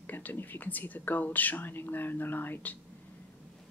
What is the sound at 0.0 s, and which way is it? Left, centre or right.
Speech, left.